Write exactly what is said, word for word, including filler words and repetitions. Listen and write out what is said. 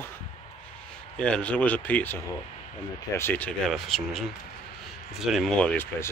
Yeah, there's always a Pizza Hut and a K F C together for some reason. If there's any more of these places.